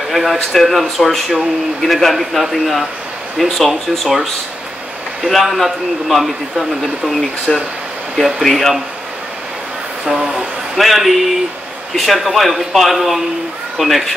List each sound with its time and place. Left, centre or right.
0.1 s speech: centre
10.1 s a sound: right
10.8 s a man's voice: centre